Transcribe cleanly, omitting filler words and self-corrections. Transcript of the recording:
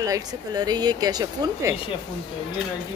Light से colour है। ये क्या शेफून पे? शेफून पे ये 90।